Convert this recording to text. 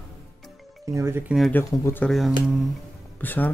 kinerja-kinerja komputer yang besar.